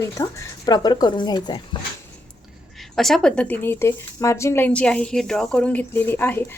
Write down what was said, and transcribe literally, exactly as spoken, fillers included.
इथं प्रॉपर करून घ्यायचा आहे. अशा पद्धतीने इथे मार्जिन लाईन जी आहे ही ड्रॉ करून घेतलेली आहे.